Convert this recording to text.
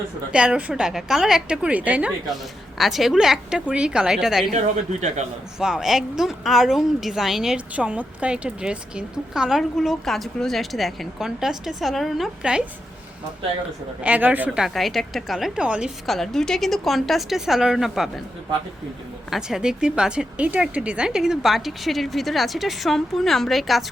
1300 টাকা। কালার একটা করেই, তাই না? একটাই কালার। আচ্ছা, এগুলো একটা করেই কালার। এটা দেখেন। এটার হবে দুইটা কালার। ওয়াও, একদম আড়ং ডিজাইনের চমৎকার একটা ড্রেস কিন্তু। কালারগুলো, কাজগুলো জাস্ট দেখেন। কন্ট্রাস্টে সালোয়ার না, প্রাইস মাত্র 1100 টাকা। 1100 টাকা। এটা একটা কালার, এটা অলিভ কালার। দুইটা কিন্তু কন্ট্রাস্টে সালোয়ার না পাবেন। বাটিক প্রিন্টের মধ্যে। আচ্ছা, দেখতেই পাচ্ছেন এটা একটা ডিজাইন, এটা কিন্তু বাটিক শেডের ভিতরে আছে। এটা সম্পূর্ণ আমরা এই কাজ।